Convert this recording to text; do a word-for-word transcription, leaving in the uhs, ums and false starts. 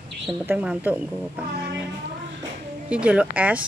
Sing penting mantuk nggo panganan. Iki njaluk es.